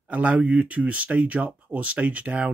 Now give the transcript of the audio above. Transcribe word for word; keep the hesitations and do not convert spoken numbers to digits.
allow you to stage up or stage down.